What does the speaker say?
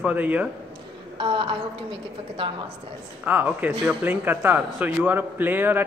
For the year? I hope to make it for Qatar Masters. Ah, okay. So you're playing Qatar. So you are a player at